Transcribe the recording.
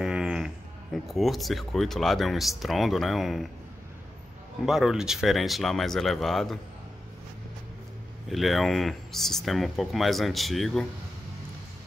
Um curto-circuito lá, deu um estrondo, né? Um barulho diferente lá, mais elevado. Ele é um sistema um pouco mais antigo.